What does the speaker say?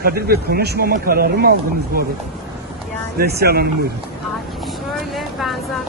Kadir Bey, konuşmama kararı mı aldınız bu arada? Yani Neslihan Hanım, buyurun. Akif, şöyle, ben zaten